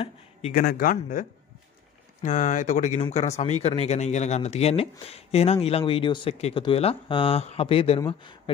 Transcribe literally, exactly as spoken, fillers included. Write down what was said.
ඉගෙන ගන්න. එතකොට ගිණුම්කරණ සමීකරණය ගැන ඉගෙන ගන්න තියෙන්නේ. එහෙනම් ඊළඟ වීඩියෝස් එක්ක එකතු වෙලා අපේ දැනුම.